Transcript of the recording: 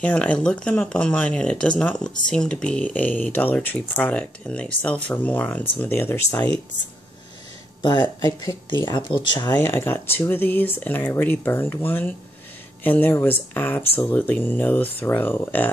And I looked them up online, and it does not seem to be a Dollar Tree product, and they sell for more on some of the other sites. But I picked the apple chai. I got two of these, and I already burned one, and there was absolutely no throw.